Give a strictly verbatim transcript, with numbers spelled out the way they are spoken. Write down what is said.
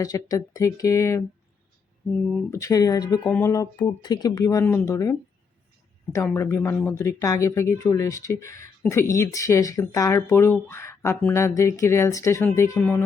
চারটার থেকে ছেড়ে আসবে কমলাপুর থেকে বিমানবন্দরে। তো আমরা বিমানবন্দরে একটু আগে ভাগে চলে এসেছি, কিন্তু ঈদ শেষ, কিন্তু তারপরেও আপনাদেরকে রেল স্টেশন দেখে মনে।